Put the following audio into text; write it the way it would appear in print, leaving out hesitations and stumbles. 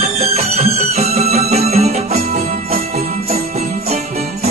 (no speech)